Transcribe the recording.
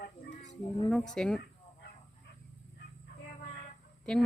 เสียงนกเสียง